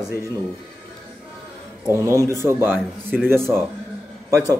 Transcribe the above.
Fazer de novo. Com o nome do seu bairro. Se liga só. Pode soltar.